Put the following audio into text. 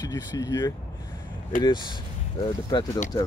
You see here, it is the Prato del Terror.